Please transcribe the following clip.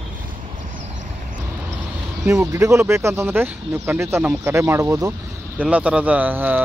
ನೀವು ಗಿಡಗಳು ಬೇಕಂತಂದರೆ ನೀವು ಖಂಡಿತ ನಮ್ಗೆ ಕರೆ ಮಾಡ್ಬೋದು. ಎಲ್ಲ ಥರದ.